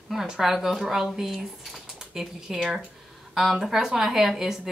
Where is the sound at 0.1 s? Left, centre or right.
Centre.